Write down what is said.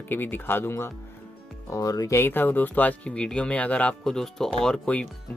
के भी दिखा दूंगा। और यही था दोस्तों आज की वीडियो में। अगर आपको दोस्तों और कोई